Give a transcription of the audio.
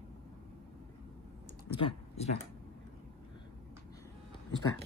Espera, espera. Espera.